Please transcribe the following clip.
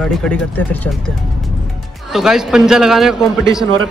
गाड़ी खड़ी करते हैं फिर चलते हैं। तो गाइस पंजा लगाने का कंपटीशन हो रहा है।